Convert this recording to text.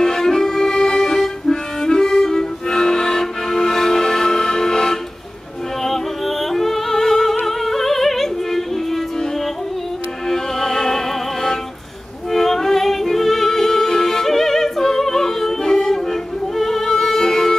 我爱你中国，我爱你祖国。